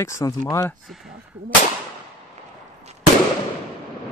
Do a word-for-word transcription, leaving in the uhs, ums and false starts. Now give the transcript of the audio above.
Ganz normal.